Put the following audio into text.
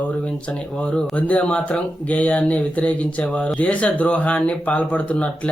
గౌరవించని వారు, వందే మాతరం గేయాన్ని వ్యతిరేకించేవారు దేశ ద్రోహాన్ని పాల్పడుతున్నట్లే.